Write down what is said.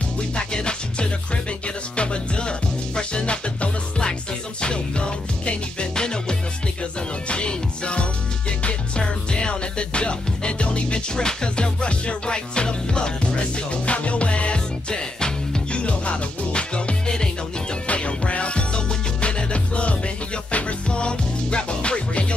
We pack it up, shoot to the crib and get a scrub a dub. Freshen up and throw the slacks and some silk on. Can't even enter with no sneakers and no jeans on. You get turned down at the door. And don't even trip, 'cause they'll rush you right to the floor. And see you calm your ass down. You know how the rules go. It ain't no need to play around. So when you enter the club and hear your favorite song, grab a freak and your